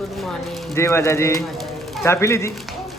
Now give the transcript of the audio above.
Good morning. જય માતાજી. ચા પી લીધી?